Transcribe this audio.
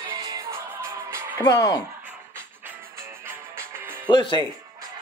Come on. Lucy.